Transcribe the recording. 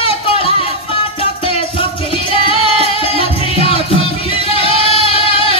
କଳା ପାଟକେ ସଖୀରେ, ମୋ ପ୍ରିୟ ସଖୀରେ।